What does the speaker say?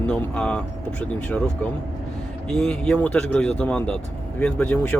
Mną a poprzednim ciężarówką i jemu też grozi za to mandat, więc będzie musiał.